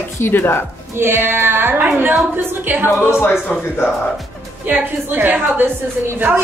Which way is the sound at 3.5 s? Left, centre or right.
Left.